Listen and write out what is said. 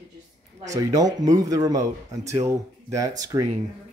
So you don't move the remote until that screen